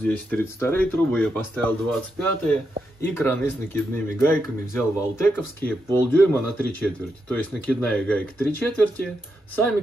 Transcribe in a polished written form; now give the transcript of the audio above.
Здесь 32-е трубы, я поставил 25-е. И краны с накидными гайками взял валтековские, полдюйма на 3 четверти. То есть накидная гайка 3 четверти, сами